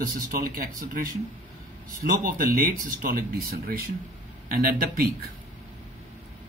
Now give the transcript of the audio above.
The systolic acceleration, slope of the late systolic deceleration, and at the peak.